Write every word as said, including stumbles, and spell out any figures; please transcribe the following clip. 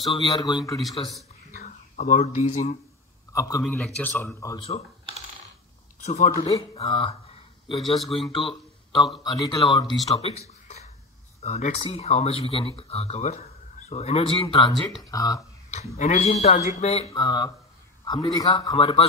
So we are going to discuss about these in upcoming lectures also. So for today uh, we are just going to talk a little about these topics. Uh, let's see how much we can uh, cover. So energy in transit. Uh, energy in transit में uh, हमने देखा हमारे पास।